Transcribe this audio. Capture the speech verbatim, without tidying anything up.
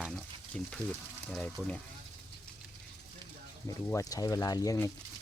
เนาะกินพืชอะไรพวกเนี้ย ไม่รู้ว่าใช้เวลาเลี้ยงใน